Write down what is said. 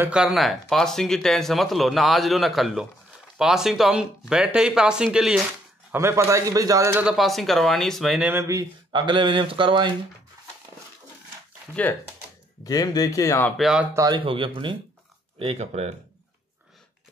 करना है। पासिंग की टेंशन मत लो, ना आज लो ना कल लो। पासिंग तो हम बैठे ही पासिंग के लिए, हमें पता है कि भाई ज़्यादा से ज़्यादा पासिंग करवानी इस महीने में भी, अगले महीने में तो करवाएंगे। ठीक है, गेम देखिए यहाँ पे आज तारीख होगी अपनी 1 अप्रैल।